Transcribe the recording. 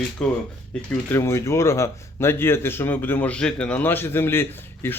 Військовим, які утримують ворога, надіяти, що ми будемо жити на нашій землі і